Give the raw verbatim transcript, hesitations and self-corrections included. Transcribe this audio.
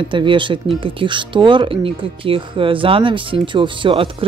Вешать никаких штор, никаких занавесей, ничего, все открыто.